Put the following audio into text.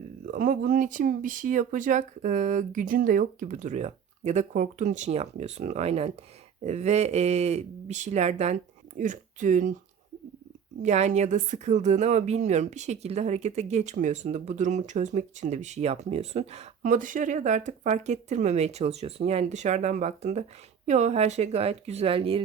Ama bunun için bir şey yapacak gücün de yok gibi duruyor. Ya da korktuğun için yapmıyorsun aynen. Ve bir şeylerden ürktüğün yani ya da sıkıldığın ama bilmiyorum, bir şekilde harekete geçmiyorsun da bu durumu çözmek için de bir şey yapmıyorsun. Ama dışarıya da artık fark ettirmemeye çalışıyorsun. Yani dışarıdan baktığında yo, her şey gayet güzel, yerinde.